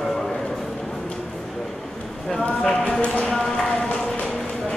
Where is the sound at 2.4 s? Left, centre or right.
Left.